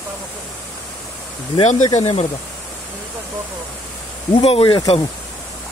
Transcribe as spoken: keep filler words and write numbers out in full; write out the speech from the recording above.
Гледам дека не мрда. Убаво е таму.